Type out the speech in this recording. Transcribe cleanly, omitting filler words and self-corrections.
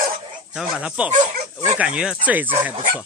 咱们把它抱出来。我感觉这一只还不错。